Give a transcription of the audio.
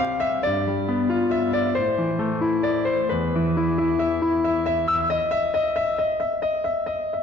(no speech)